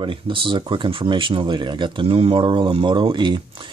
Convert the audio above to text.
This is a quick informational video. I got the new Motorola Moto E.